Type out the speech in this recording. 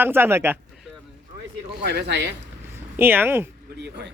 งสั้นน่ะกะ เอาไอ้ซีดของข่อยไปใส่ อีหยัง บ่ดีข่อย